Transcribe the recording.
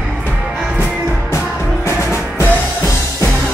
(no speech)